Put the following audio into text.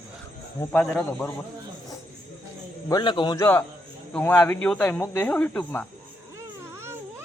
હું પાદર હતો, બરોબર? બોલ ને કે હું જો તો હું આ વિડીયો ઉતારી મૂક દઈશ હો યુટ્યુબમાં.